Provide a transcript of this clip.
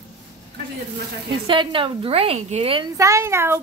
I can get as much as I can. He said no drink. He didn't say no.